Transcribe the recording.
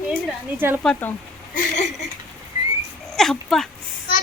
ఏదిరా నీ జలపాతం? అబ్బా.